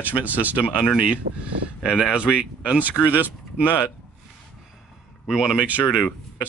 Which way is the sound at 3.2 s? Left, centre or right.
Right.